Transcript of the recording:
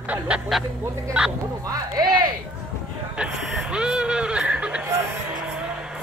Balón, ponte un bote que tomó nomás. ¡Ey!